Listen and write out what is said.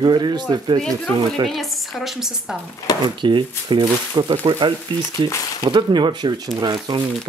Говорили, что в пятницу. Я беру более-менее с хорошим составом. Окей, хлебушек такой альпийский. Вот это мне вообще очень нравится. Он